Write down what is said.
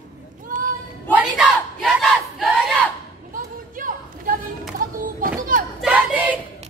Wanita di atas segalanya. Membangun jiwa menjadi satu pasukan. Cantik.